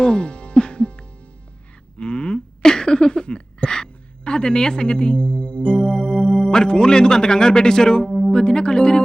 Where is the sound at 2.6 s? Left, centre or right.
Left.